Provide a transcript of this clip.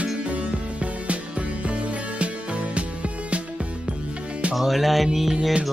All I needed.